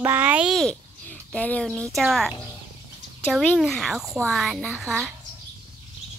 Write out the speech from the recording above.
ไบค์แต่เดี๋ยวนี้จะวิ่งหาควานนะคะ